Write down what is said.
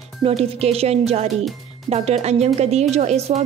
Notification जारी। Doctor Anjum Qadeer जो इस वक्त।